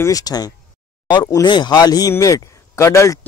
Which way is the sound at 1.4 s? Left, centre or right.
Left.